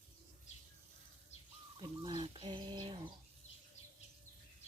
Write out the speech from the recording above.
เป็นหมากแล้ว